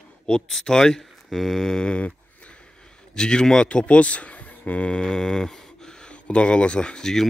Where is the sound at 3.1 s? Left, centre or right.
Centre.